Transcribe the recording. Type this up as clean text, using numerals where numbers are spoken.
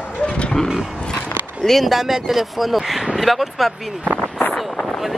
Lynn, dame el teléfono. Li pa konn si m ap vini. So, mwen.